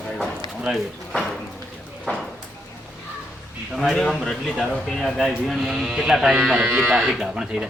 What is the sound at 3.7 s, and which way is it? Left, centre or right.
A man's voice, centre.